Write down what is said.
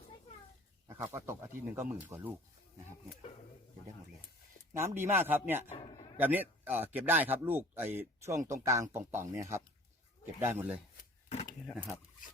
นะครับ ก็ตกอาทิตย์หนึ่งก็หมื่นกว่าลูกนะครับเนี่ย เก็บได้หมดเลย น้ำดีมากครับเนี่ย แบบนี้เก็บได้ครับ ลูกไอ้ช่วงตรงกลางป่องๆเนี่ยครับ เก็บได้หมดเลย นะครับ